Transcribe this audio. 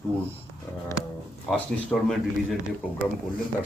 Tour first instalment রিলিজের যে programme করলেন, তার।